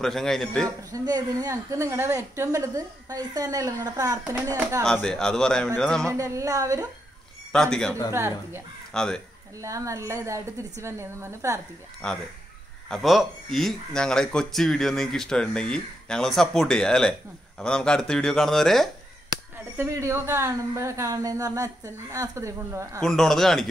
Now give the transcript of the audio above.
Operation കഴിഞ്ഞിട്ട് operation ചെയ്തതിന് ഞങ്ങൾക്ക് നിങ്ങളുടെ ഏറ്റവും വലുത് പൈസ തന്നെയല്ല, നിങ്ങളുടെ പ്രാർത്ഥനയാണ് ഞങ്ങൾക്ക് ആവശ്യം. അതെ, അത് പറയാൻ വേണ്ടിയാണ് നമ്മ എല്ലാവരും പ്രാർത്ഥിക്കാം. പ്രാർത്ഥിക്കാം. അതെ, എല്ലാം നല്ല ഇതായിട്ട് തിരിച്ചു വന്നേന്ന് പറഞ്ഞ് പ്രാർത്ഥിക്കാം. അതെ. അപ്പോ ഈ ഞങ്ങളുടെ കൊച്ചു വീഡിയോ നിങ്ങൾക്ക് ഇഷ്ടമായിട്ടുണ്ടെങ്കിൽ ഞങ്ങൾ സപ്പോർട്ട് ചെയ്യാം അല്ലേ? അപ്പൊ നമുക്ക് അടുത്ത വീഡിയോ കാണുന്നവരെ, അടുത്ത വീഡിയോ കാണുമ്പോ കാണണേന്ന് പറഞ്ഞാൽ അച്ഛൻ ആസ്പത്രി കൊണ്ടുപോണത് കാണിക്കും.